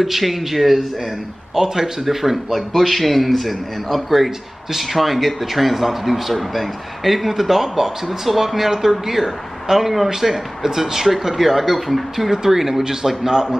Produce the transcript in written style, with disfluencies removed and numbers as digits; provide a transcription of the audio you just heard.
Changes and all types of different like bushings and upgrades just to try and get the trans not to do certain things. And even with the dog box, it would still lock me out of third gear. I don't even understand. It's a straight cut gear. I go from 2 to 3 and it would just like not